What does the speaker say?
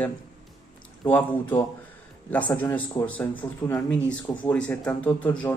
L'ho avuto la stagione scorsa, infortunio al menisco, fuori 78 giorni.